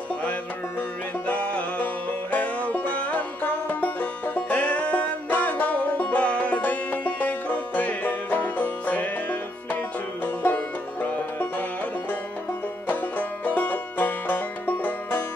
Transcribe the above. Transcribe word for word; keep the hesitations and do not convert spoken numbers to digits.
Either in thou help and come, and I hope by thee good pleasure safely to arrive at home.